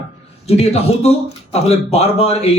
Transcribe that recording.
যদি এটা হতো তাহলে বারবার এই